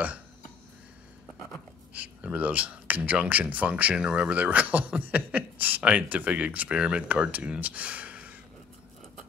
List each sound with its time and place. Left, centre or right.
2.0 s speech: centre